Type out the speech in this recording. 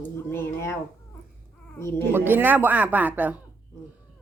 ยิ้มแน่แล้ว ยิ้มแน่ บ่กินแล้ว บ่อ้าปากแล้ว